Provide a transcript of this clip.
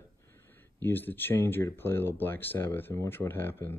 Use the changer to play a little Black Sabbath and watch what happens.